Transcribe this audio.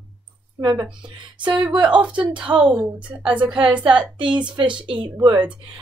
Remember, so we're often told as aquarists that these fish eat wood.